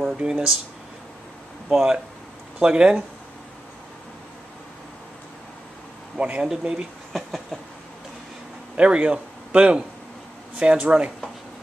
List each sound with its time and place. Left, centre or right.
0.2 s speech: right
1.7 s speech: centre
6.1 s speech: right
6.4 s speech: centre
7.1 s a sound: centre
8.7 s speech: right